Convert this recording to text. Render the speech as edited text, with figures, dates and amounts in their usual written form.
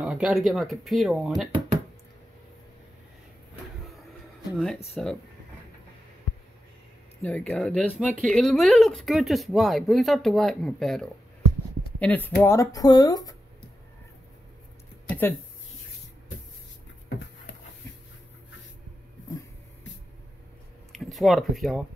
I got to get my computer on it. Alright, so there we go. There's my key. It really looks good just white. Brings out the white more better. And it's waterproof. It's waterproof, y'all.